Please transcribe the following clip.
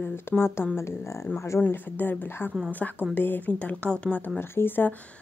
الطماطم المعجون اللي في الدار بالحق ننصحكم بها، فين تلقاو طماطم رخيصة.